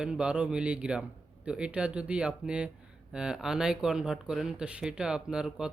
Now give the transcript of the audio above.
12 milligram. তো এটা যদি আপনি আনায় কনভার্ট করেন তো সেটা আপনার কত?